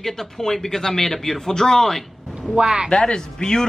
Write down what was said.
Get the point because I made a beautiful drawing. Whack. That is beautiful.